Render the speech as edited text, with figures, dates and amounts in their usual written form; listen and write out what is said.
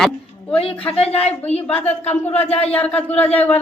ওই খাটে যায়, ওই বাজার কাম করা যায়, ইয়ার কাজ করা যায়।